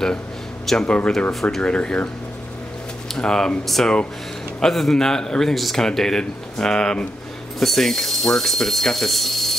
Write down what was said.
To jump over the refrigerator here. So other than that, everything's just kind of dated. The sink works, but it's got this